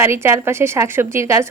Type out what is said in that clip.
বাড়ির চারপাশে শাকসবজির গাছ।